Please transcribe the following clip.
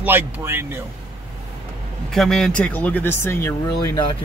Like brand new. You come in, take a look at this thing, you're really not